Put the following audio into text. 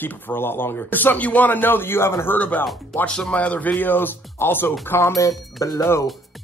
Keep it for a lot longer. There's something you want to know that you haven't heard about. Watch some of my other videos. Also comment below.